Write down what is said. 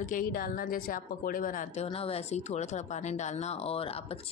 के ही डालना, जैसे आप पकोड़े बनाते हो ना वैसे ही थोड़ा थोड़ा पानी डालना और आप अच्छे।